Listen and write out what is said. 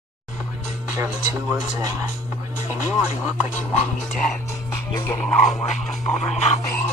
Barely two words in, and you already look like you want me dead. You're getting all worked up over nothing.